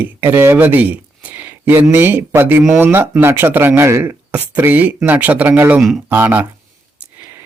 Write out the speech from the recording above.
രേവതി എന്നീ 13 നക്ഷത്രങ്ങൾ സ്ത്രീ നക്ഷത്രങ്ങളും ആണ്.